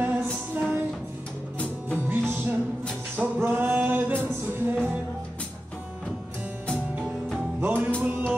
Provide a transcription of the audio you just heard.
Last night, the vision so bright and so clear. Though you will.